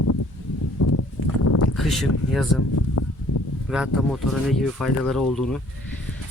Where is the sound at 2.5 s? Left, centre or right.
Left.